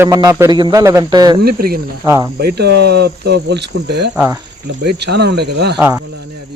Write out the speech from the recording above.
ఏమన్నా పెరిగిందా లేదంటే? అన్ని పెరిగింది. బయటతో పోల్చుకుంటే ఇట్లా బయట చాలా ఉన్నాయి కదా అని అది.